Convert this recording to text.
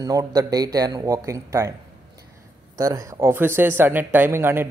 Note the date and working time. तर offices आणि timing आणि.